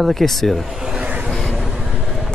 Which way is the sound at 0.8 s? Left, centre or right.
Centre.